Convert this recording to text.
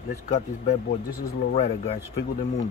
Let's cut this bad boy. This is Loretta, guys. Figo del Mundo.